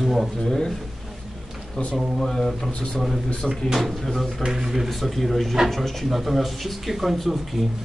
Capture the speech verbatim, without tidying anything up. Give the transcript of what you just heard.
Złotych. To są e, procesory wysokiej, ro- tak jak mówię, wysokiej rozdzielczości, natomiast wszystkie końcówki.